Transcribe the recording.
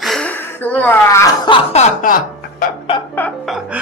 우와.